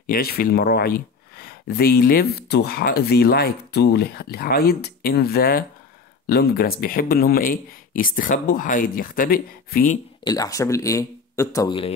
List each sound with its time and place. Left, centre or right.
0.0 s speech: left
10.2 s speech: centre